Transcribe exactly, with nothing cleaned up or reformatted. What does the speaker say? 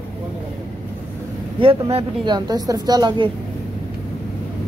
ये तो मैं भी नहीं जानता। इस तरफ चल आगे।